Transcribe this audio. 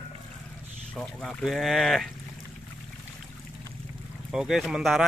Sok kabeh. Oke, sementara.